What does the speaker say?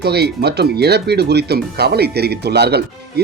தொகை மற்றும் இழப்பீடு குறித்தும் கவலை தெரிவித்துள்ளார்கள்.